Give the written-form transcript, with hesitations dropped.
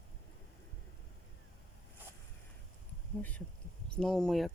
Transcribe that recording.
Ось знову моя.